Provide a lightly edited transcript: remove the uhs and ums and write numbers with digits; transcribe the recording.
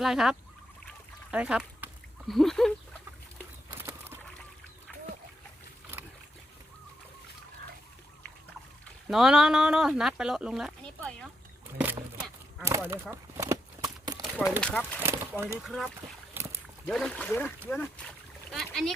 อะไรครับ อะไรครับ No no no no นัดไปแล้วลงแล้ว อันนี้ปล่อยเนาะ อ่ะปล่อยเลยครับ ปล่อยเลยครับ ปล่อยเลยครับ เดี๋ยวนะ เดี๋ยวนะ เดี๋ยวนะ อันนี้